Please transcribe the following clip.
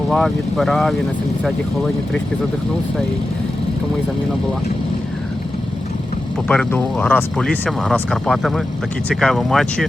Відбирав і на 70-й хвилині трішки задихнувся, і тому і заміна була. Попереду гра з Поліссям, гра з Карпатами. Такі цікаві матчі.